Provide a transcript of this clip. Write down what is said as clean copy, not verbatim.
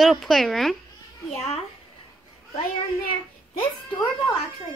Little playroom. Yeah. Right on there. This doorbell actually